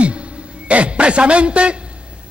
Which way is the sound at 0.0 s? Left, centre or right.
Right.